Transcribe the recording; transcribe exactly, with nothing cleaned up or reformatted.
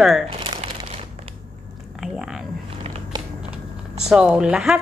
Ayan. So, lahat.